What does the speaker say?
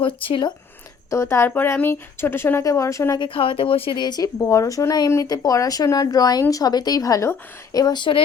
হচ্ছিলো। তো তারপরে আমি ছোটো সোনাকে বড় সোনাকে খাওয়াতে বসিয়ে দিয়েছি। বড় সোনা এমনিতে পড়াশোনা, ড্রয়িং সবেতেই ভালো। এবছরে।